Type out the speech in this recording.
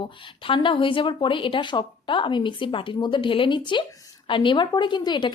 ঠান্ডা হয়ে যাওয়ার পরে এটা সবটা আমি মিক্সির বাটির মধ্যে ঢেলে নিচ্ছি। আর নেবার পরে কিন্তু এটাকে